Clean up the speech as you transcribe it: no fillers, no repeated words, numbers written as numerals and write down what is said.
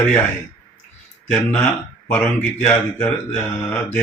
आहे त्यांना परवानगीचे अधिकार.